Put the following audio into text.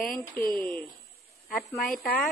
20. At may tag.